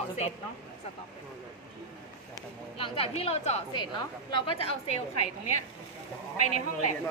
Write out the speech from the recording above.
เสร็จเนาะ stop หลังจากที่เราเจาะเสร็จเนาะเราก็จะเอาเซลล์ไข่ตรงเนี้ย ไปในห้องแลบ